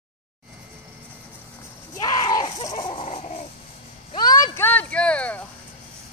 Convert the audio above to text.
Yeah! Good, good girl.